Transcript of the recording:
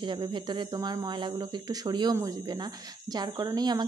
যাবে, ভেতরে তোমার ময়লাগুলোকে একটু সরিয়েও মুছবে না, যার কারণেই আমাকে।